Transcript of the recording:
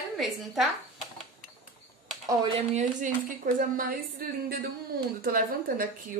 Mesmo, tá? Olha, minha gente, que coisa mais linda do mundo. Tô levantando aqui.